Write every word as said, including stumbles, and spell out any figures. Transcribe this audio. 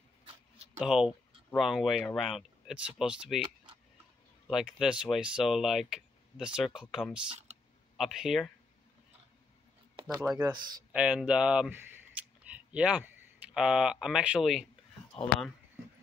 The whole wrong way around. It's supposed to be like this way, so like the circle comes up here, not like this. And um, yeah, uh, I'm actually, hold on.